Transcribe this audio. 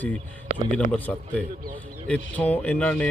سی چنگی نمبر 7 تے۔ ایتھوں ایہناں نے۔